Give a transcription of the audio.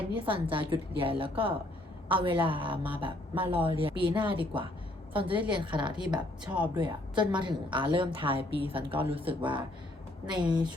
ที่ซันจะหยุดเรียนแล้วก็เอาเวลามาแบบมารอเรียนปีหน้าดีกว่าซันจะได้เรียนคณะที่แบบชอบด้วยอะจนมาถึงเริ่มท้ายปีซันก็รู้สึกว่า ใน